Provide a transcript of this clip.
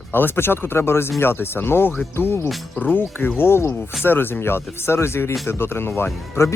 Але спочатку треба розім'ятися. Ноги, тулуб, руки, голову, все розім'яти, все розігріти до тренування.